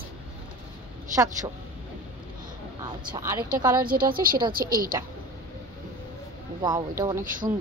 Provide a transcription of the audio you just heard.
700। আচ্ছা, আরেকটা কালার যেটা আছে সেটা হচ্ছে এইটা। ওয়াও, এটা অনেক সুন্দর।